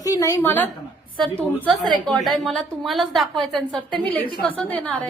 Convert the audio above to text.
की नाही मला सर, तुमचंच रेकॉर्ड आहे, मला तुम्हालाच दाखवायचं आहे सर. ते मी लेखी कसं देणार आहे?